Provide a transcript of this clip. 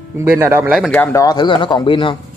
Pin là đâu mình lấy mình ra mình đo thử coi nó còn pin không.